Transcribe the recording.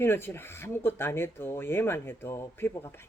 비누칠 아무것도 안 해도 얘만 해도 피부가.